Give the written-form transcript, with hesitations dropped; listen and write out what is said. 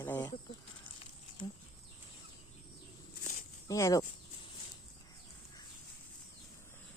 อะไรอะ นี่ไงลูก